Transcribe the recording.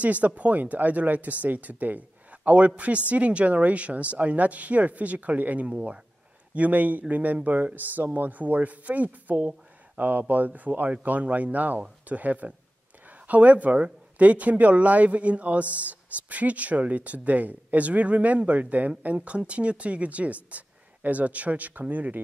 Is the point I'd like to say today. Our preceding generations are not here physically anymore. You may remember someone who were faithful, but who are gone right now to heaven. However, they can be alive in us spiritually today as we remember them and continue to exist as a church community.